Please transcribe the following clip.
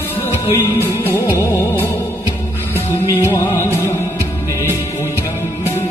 어요 금이와냐 내 고향.